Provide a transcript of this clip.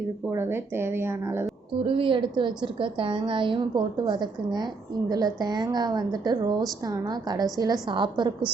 இது கூடவே தேவையான அளவு துருவி எடுத்து வச்சுருக்க தேங்காயும் போட்டு வதக்குங்க. இதில் தேங்காய் வந்துட்டு ரோஸ்ட் ஆனால் கடைசியில் சாப்பிட்றக்கு.